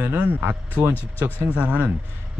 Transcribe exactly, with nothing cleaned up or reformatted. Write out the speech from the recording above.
아트원 직접 생산하는.